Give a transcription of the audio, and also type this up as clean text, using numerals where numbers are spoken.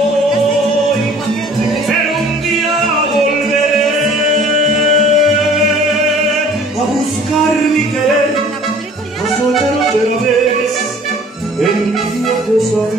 Pero un día volveré a buscar mi querer, a soñar otra vez en mi viejo San.